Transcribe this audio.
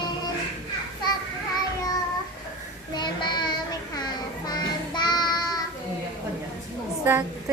싹 내 마음을 감싼다. 싹.